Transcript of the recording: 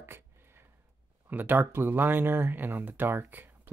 On the dark blue liner and on the dark